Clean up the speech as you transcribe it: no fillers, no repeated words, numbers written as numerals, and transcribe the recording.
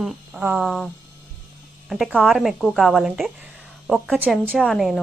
అంటే కారం ఎక్కువ కావాలంటే ఒక్క చెంచా నేను.